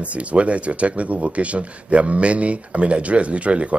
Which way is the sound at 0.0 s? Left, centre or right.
Right.